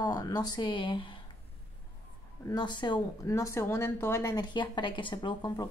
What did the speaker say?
No se unen todas las energías para que se produzca un